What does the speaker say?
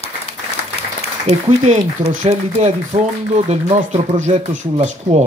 E qui dentro c'è l'idea di fondo del nostro progetto sulla scuola.